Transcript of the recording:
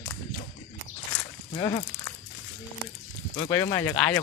เบิ่งไปเบิ่งมาอยากอาย